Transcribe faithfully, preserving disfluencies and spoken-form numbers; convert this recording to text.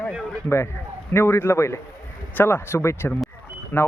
बर, नेवरीतला बैल आहे. चला, शुभेच्छा तुम्हाला. नाव?